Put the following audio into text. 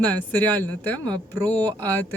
Серіальна тема про.